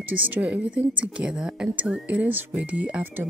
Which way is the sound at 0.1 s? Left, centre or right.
Centre.